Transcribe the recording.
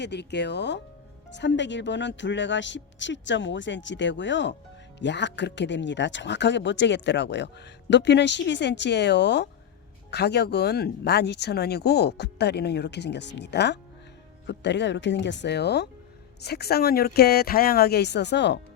해드릴게요. 301번은 둘레가 17.5cm 되고요. 약 그렇게 됩니다. 정확하게 못 재겠더라고요. 높이는 12cm예요. 가격은 12,000원이고 굽다리는 이렇게 생겼습니다. 굽다리가 이렇게 생겼어요. 색상은 이렇게 다양하게 있어서.